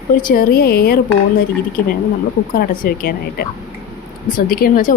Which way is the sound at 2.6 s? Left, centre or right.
Left.